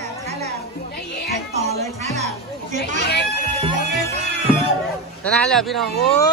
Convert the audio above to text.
ไทยแลนด์แข่งต่อเลยไทยแลนด์โอเคป่ะ โอเคป่ะ ชนะแล้วพี่น้องโอ้